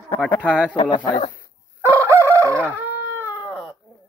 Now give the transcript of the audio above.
पट्ठा है 16 साइज।